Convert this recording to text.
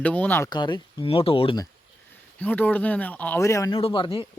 2-3 ആൾക്കാർ ഇങ്ങോട്ട് ഓടുന്നു. അവർ അവനോടും പറഞ്ഞ്.